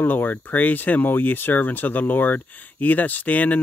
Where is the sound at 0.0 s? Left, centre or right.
Left.